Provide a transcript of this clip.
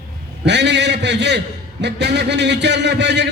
नाही ना घ्यायला पाहिजे. मग त्यांना कोणी विचारलं पाहिजे.